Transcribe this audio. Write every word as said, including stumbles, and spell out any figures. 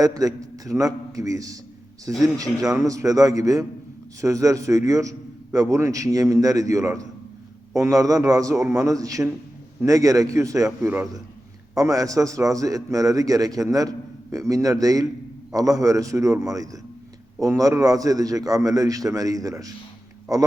Etle tırnak gibiyiz. Sizin için canımız feda gibi sözler söylüyor ve bunun için yeminler ediyorlardı. Onlardan razı olmanız için ne gerekiyorsa yapıyorlardı. Ama esas razı etmeleri gerekenler müminler değil, Allah ve Resulü olmalıydı. Onları razı edecek ameller işlemeliydiler. Allah.